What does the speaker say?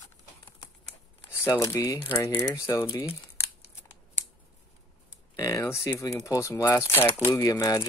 Celebi right here, Celebi. And let's see if we can pull some last pack Lugia magic.